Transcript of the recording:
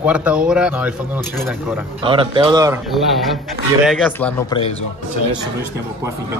Quarta ora, no, il fondo non si vede ancora. Ora Theodor, là i Regas l'hanno preso. Cioè, adesso noi stiamo qua finché